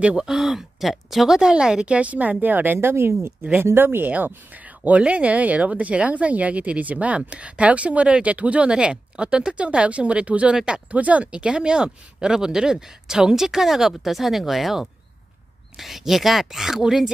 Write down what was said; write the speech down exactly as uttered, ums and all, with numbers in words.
되고, 자, 저거 달라 이렇게 하시면 안 돼요. 랜덤이, 랜덤이에요. 원래는 여러분들 제가 항상 이야기 드리지만 다육식물을 이제 도전을 해. 어떤 특정 다육식물에 도전을 딱 도전 이렇게 하면 여러분들은 정직한 아가부터 사는 거예요. 얘가 딱 오렌지.